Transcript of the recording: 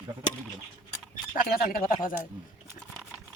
টাকি মাছ আনলে ভর্তা খাওয়া যায়।